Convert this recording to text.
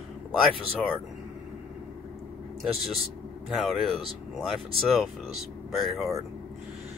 Life is hard. That's just how it is. Life itself is very hard.